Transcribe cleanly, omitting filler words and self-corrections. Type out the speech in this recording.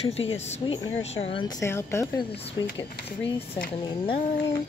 Truvia sweeteners are on sale. Both are this week at $3.79.